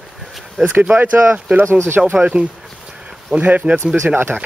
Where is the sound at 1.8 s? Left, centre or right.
Right.